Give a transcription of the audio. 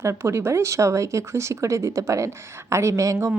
আপনার পরিবারের সবাইকে খুশি করে দিতে পারেন। আর এই ম্যাঙ্গো।